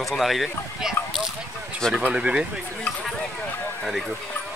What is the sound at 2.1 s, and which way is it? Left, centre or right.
Speech, centre.